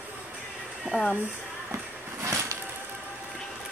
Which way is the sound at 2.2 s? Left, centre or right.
Right.